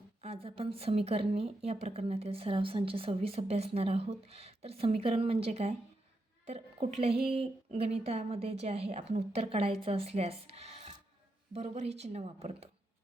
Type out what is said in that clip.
आज आपण समीकरणे या प्रकरणातील सराव संच 26 अभ्यासणार आहोत. तर समीकरण म्हणजे काय? तर कुठल्याही गणितामध्ये जे आहे आपण उत्तर काढायचं असल्यास बरोबर हे चिन्ह वापरतो.